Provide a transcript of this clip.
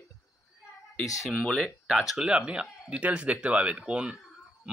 এই সিম্বলে টাচ করলে আপনি ডিটেলস দেখতে পাবেন কোন।